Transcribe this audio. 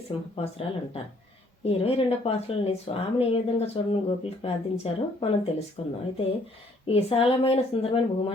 సింహపాసురాలు అంటారు. ఈ 22వ పాసురాలని స్వామిని ఏ విధంగా చూడమని గోపులకు ప్రార్థించారో మనం తెలుసుకుందాం. అయితే ఈ విశాలమైన సుందరమైన భూమండలం.